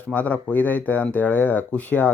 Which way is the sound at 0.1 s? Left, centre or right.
Left.